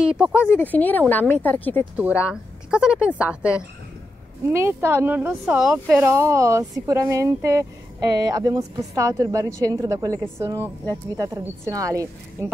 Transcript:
Si può quasi definire una meta-architettura. Che cosa ne pensate? Meta non lo so, però sicuramente abbiamo spostato il baricentro da quelle che sono le attività tradizionali. In